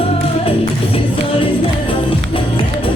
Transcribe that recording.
Всі зорі з неба.